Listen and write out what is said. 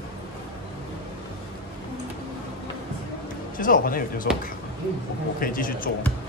其实我反正有时候卡，我可以继续做。